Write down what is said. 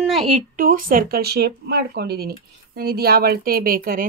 ಇಟ್ಟು circle shape ಮಾಡ್ಕೊಂಡಿದ್ದೀನಿ. ನಾನು ಇದು ಯಾವ ಅಳತೆ ಬೇಕಾದ್ರೆ.